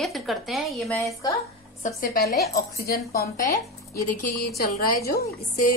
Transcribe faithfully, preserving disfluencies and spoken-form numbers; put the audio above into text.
फिर करते हैं। ये मैं इसका सबसे पहले ऑक्सीजन पंप है, ये देखिए ये चल रहा है जो, इससे।